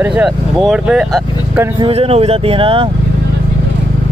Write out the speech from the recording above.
Board पे confusion हो जाती है ना।